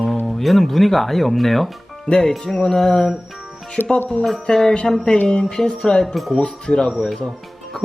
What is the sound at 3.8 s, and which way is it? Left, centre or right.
Speech, left.